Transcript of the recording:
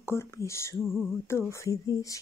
Κορμί σου το φιδίσιο.